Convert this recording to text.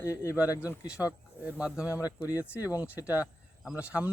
এবার একজন কৃষক এর মাধ্যমে আমরা করিয়েছি এবং সেটা আমরা সামনে।